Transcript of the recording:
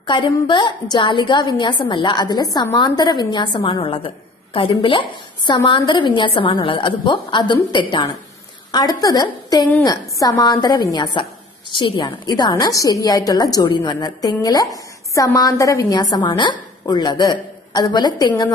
കരിമ്പ് ജാലികാ വിന്യാസമല്ല, അതില് സമാന്തര വിന്യാസമാണുള്ളത്. കരിമ്പില് സമാന്തര വിന്യാസമാണുള്ളത്. അതിപ്പോ അതും തെറ്റാണ്. അടുത്തത് തെങ്ങ് സമാന്തര വിന്യാസം ശരിയാണ്. ഇതാണ് ശരിയായിട്ടുള്ള ജോഡി എന്ന് പറയുന്നത്. തെങ്ങില് സമാന്തര വിന്യാസമാണ് ഉള്ളത്. അതുപോലെ തെങ്ങെന്ന്